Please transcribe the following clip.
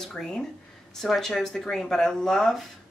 Green, so I chose the green, but I love